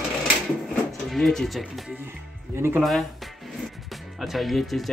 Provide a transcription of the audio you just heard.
अच्छा, ये चीज़ चेक कीजिए जी, ये निकल आया। अच्छा, ये चीज़।